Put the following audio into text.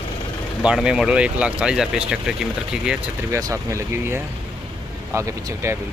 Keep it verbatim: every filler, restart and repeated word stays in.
बानवे मॉडल, एक लाख चालीस हज़ार रुपये इस ट्रैक्टर की कीमत रखी गई है। छतरी भी साथ में लगी हुई है, आगे पीछे टायर।